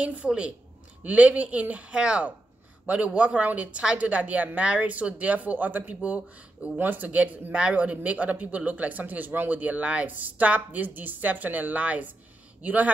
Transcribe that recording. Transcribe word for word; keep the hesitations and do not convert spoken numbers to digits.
Painfully living in hell. But they walk around with the title that they are married, so therefore other people wants to get married, or they make other people look like something is wrong with their lives. Stop this deception and lies. You don't have.